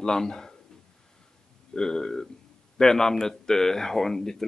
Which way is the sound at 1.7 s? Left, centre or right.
Centre.